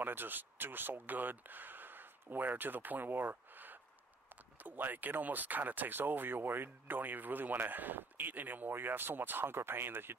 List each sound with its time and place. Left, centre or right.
0.0 s speech: right